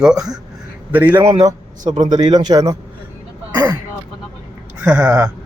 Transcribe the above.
Dali lang, ma'am, no? Sobrang dali lang siya, no? Kanina pa, nahirapan ako eh.